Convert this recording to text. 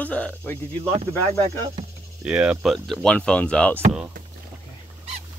Wait, did you lock the bag back up? Yeah, but one phone's out, so. Okay.